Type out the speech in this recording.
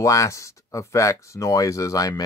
Blast effects noises I